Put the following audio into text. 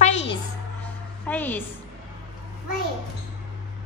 Face. Face. Face.